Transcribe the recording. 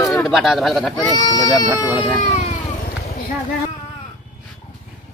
বাটা ভালো করে ধরতে রে, ধরতে ভালো করে।